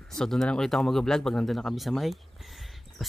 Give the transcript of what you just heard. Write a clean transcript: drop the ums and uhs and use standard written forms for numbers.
So doon na lang ulit ako mag-vlog pag nandun na kami sa may.